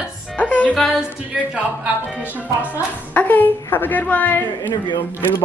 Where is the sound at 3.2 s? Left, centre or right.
Left.